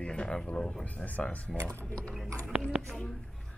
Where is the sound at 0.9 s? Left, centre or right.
Left.